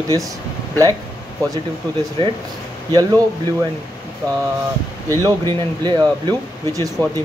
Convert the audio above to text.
This black, positive to this red, yellow, blue and yellow, green and blue, which is for the